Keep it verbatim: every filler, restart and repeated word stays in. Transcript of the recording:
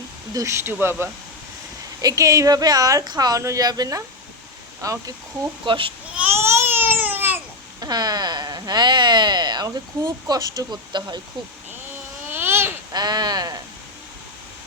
দুষ্টু বাবা, একে এইভাবে আর খাওয়ানো যাবে না, আমাকে খুব কষ্ট, হ্যাঁ হ্যাঁ আমাকে খুব কষ্ট করতে হয়, খুব। হ্যাঁ।